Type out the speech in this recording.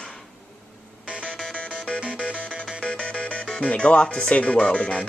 And they go off to save the world again.